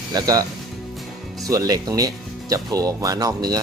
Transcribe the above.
แล้วก็ ส่วนเหล็กตรงนี้จะโผล่ออกมานอกเนื้อ